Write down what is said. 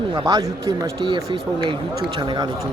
မင်္ဂလာပါ။ UK Match Day ရဲ့ Facebook နဲ့ YouTube Channel ကနေကြို